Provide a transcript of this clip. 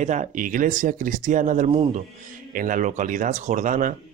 Iglesia cristiana del mundo en la localidad jordana.